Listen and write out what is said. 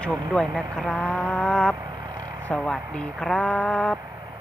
ชมด้วยนะครับ สวัสดีครับ